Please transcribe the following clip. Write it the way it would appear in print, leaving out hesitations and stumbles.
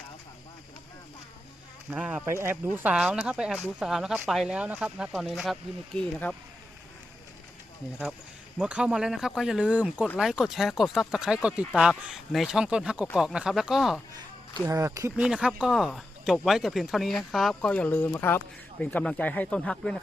นะไปแอบดูสาวนะครับ ไปแอบดูสาวนะครับ ไปแล้วนะครับณตอนนี้นะครับพี่นิกกี้นะครับ นี่นะครับ เมื่อเข้ามาแล้วนะครับ ก็อย่าลืมกดไลค์กดแชร์กด subscribe กดติดตามในช่องต้นฮักกกอกนะครับ แล้วก็ คลิปนี้นะครับก็จบไว้แต่เพียงเท่านี้นะครับ ก็อย่าลืมนะครับ เป็นกำลังใจให้ต้นฮักด้วยนะ